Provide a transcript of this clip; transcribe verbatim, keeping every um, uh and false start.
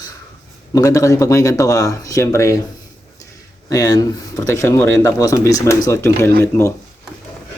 Maganda kasi pag may ganito ka, syempre, ayan, protection mo rin. Tapos mabilis mo lang isuot yung helmet mo.